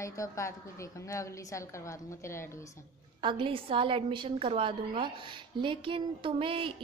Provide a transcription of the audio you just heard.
तो अब बाद को देखेंगे, अगली साल करवा दूंगा तेरा एडमिशन। अगले साल एडमिशन करवा दूंगा, लेकिन तुम्हें।